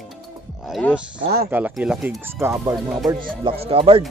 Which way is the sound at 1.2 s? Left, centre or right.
Right.